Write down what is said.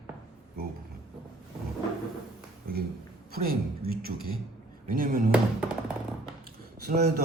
요 부분, 여기 프레임 위쪽에. 왜냐면은 슬라이드.